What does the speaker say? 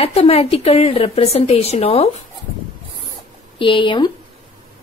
Mathematical representation of AM.